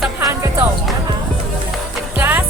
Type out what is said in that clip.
สะพานกระจกนะคะ The Glass.